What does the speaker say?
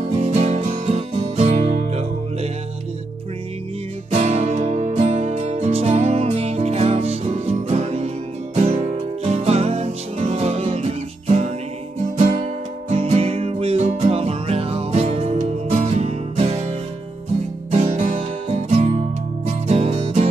Don't let it bring you down. It's only castles burning. Just find someone who's turning, and you will come around.